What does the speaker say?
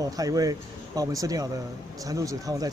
它也会把我们设定好的参数值套用在。